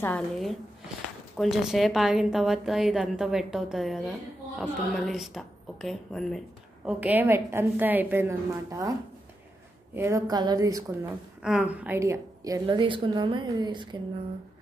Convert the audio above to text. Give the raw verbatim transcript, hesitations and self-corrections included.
చాలి. కొంచెం సేపు ఆగిన తర్వాత ఇదంతా వెట్ అవుతుంది కదా, అప్పుడు మళ్ళీ ఇస్తా. Okay, one minute. Okay, wet అంతా అయిపోయింది అనమాట. ఏదో కలర్ తీసుకుందాం. ఐడియా, ఎల్లో తీసుకుందామా, ఇది తీసుకుందామా?